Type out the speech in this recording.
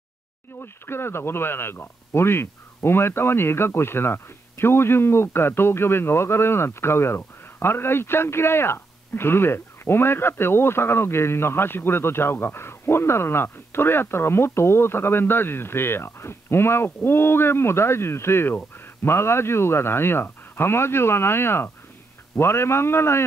に押し付けられた言葉やないか。おりん、お前たまにええ格好してな、標準語か東京弁が分からんような使うやろ。あれがいっちゃん嫌いや。鶴瓶、お前かって大阪の芸人の端くれとちゃうか。ほんならな、それやったらもっと大阪弁大事にせえや。お前は方言も大事にせえよ。マガジュウがなんや、浜中がなんや、割れまんがなんや。